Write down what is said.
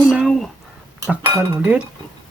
Now, takpan ulit.